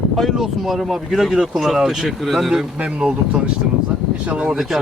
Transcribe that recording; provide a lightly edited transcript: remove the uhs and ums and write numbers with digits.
Hayırlı olsun Muharrem abi. Güle güle kullan abi. Çok teşekkür Ben de ederim. memnun oldum tanıştığımızda. İnşallah oradaki